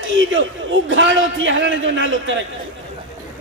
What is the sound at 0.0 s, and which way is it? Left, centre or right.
A man's voice, right.